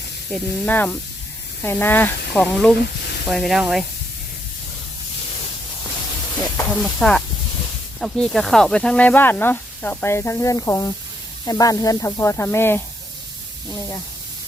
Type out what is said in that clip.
เป็นน้ำ ไถนาของลุง พ่อแม่พี่น้องเอ้ย เนี่ยธรรมชาติ เอาพี่ก็เข้าไปทางในบ้านเนาะ เข้าไปทางเฮือนของในบ้าน เฮือนทาพ่อทาแม่ นี่กะ